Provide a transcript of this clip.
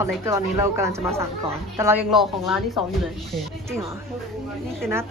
เล็กตอนนี้เรากำลังจะมาสั่งก่อน แต่เรายังรอของร้านที่สองอยู่เลย จริงเหรอ นี่คือหน้า